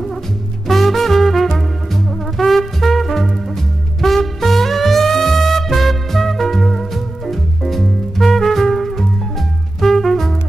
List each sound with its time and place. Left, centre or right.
0.7 s music: centre